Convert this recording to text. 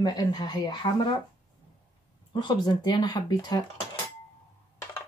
بما انها هي حمراء الخبز نتاعنا حبيتها.